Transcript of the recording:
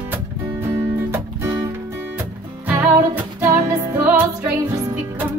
Out of the darkness, the strangers become.